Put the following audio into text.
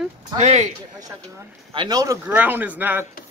Hey, I know the ground is not.